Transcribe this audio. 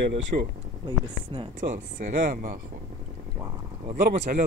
شوف. الله يلا السنان. ترى السلامة أخويا. ضربت على.